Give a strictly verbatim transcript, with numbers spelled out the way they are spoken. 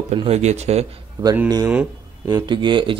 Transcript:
Open হয়ে গিয়েছে। এবার নিউ নিউতে গিয়ে এই।